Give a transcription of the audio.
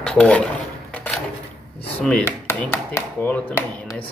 Cola. Isso mesmo, tem que ter cola também, é